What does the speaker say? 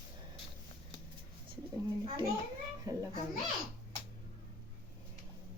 ഇങ്ങനിട്ട് നല്ല ഭംഗി.